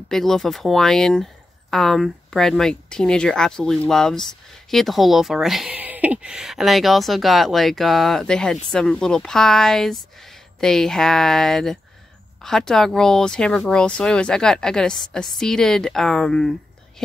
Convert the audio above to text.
Big loaf of Hawaiian bread my teenager absolutely loves. He ate the whole loaf already. And I also got like, they had some little pies. They had hot dog rolls, hamburger rolls. So anyways, I got a seeded